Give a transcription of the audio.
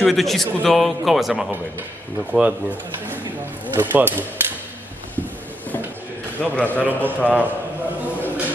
Siłę docisku do koła zamachowego. Dokładnie. Dokładnie. Dobra, ta robota.